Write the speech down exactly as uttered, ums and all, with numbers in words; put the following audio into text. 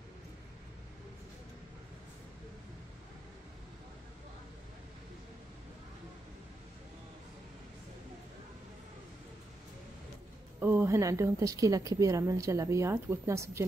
وهنا عندهم تشكيلة كبيرة من الجلابيات وتناسب جميع.